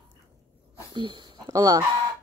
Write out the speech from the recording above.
Olha lá.